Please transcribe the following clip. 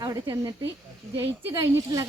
അവിടെ ചെന്നിട്ട് ജയിച്ചു കഴിഞ്ഞിട്ടുള്ള.